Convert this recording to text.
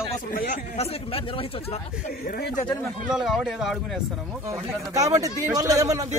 అవకాశం ఉన్నాయా? అసలు ఇక్కడ మ్యాచ్ నిర్వహించవచ్చా? నిర్వహించచ్చని మేము పిల్లలు కాబట్టి ఏదో ఆడుకునేస్తున్నాము. కాబట్టి దీనివల్ల ఏమన్నా?